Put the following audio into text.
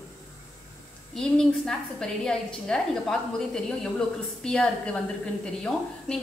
Evening snacks இப்போ ready ஆயிடுச்சுங்க. நீங்கள் பார்க்கும்போதே தெரியும் எவ்வளோ கிறிஸ்பியாக இருக்குது வந்திருக்குன்னு தெரியும். நீங்கள்.